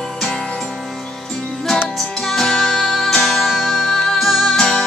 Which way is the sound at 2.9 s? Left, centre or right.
Centre.